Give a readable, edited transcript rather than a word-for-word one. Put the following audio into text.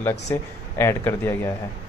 अलग से ऐड कर दिया गया है।